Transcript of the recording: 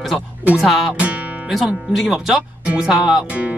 그래서 5, 4, 5. 왼손 움직임 없죠? 5, 4, 5.